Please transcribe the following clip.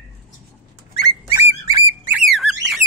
(no speech)